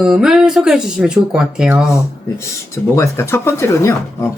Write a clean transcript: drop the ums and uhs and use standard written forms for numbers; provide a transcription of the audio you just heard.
소개해 주시면 좋을 것 같아요. 네, 저 뭐가 있을까? 첫 번째로는요.